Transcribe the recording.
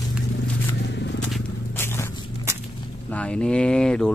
Nah, ini dulu.